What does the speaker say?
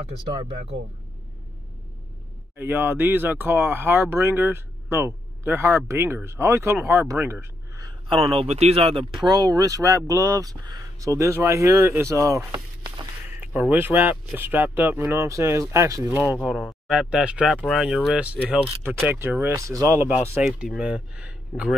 I can start back over. Hey, y'all, these are called Harbingers. No, they're Harbingers. I always call them Harbingers. I don't know, but these are the Pro Wrist Wrap gloves. So this right here is a wrist wrap. It's strapped up, you know what I'm saying? It's actually long. Hold on. Wrap that strap around your wrist. It helps protect your wrist. It's all about safety, man. Grip.